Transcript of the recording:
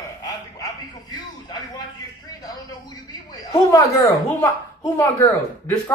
I be confused. I be watching your streams. I don't know who you be with. Who my girl? Who my girl? Describe.